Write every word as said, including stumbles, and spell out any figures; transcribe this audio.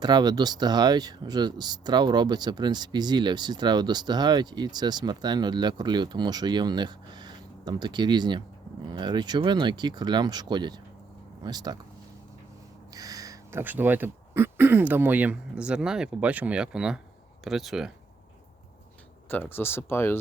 Трави достигають, вже з трав робиться, в принципі, зілля. Всі трави достигають, і це смертельно для кролів, тому що є в них там такі різні речовини, які кролям шкодять. Ось так. Так що давайте дамо їм зерна і побачимо, як вона працює. Так, засипаю.